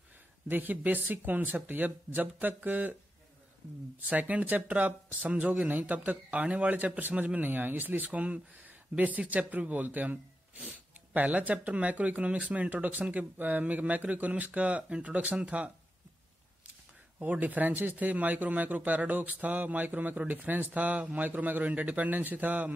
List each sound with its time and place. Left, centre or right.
0.5 s speech: right
4.1 s speech: right
17.2 s speech: right